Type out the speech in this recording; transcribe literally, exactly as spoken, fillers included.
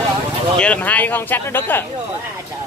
Chia làm hai không sắt nó đứt à.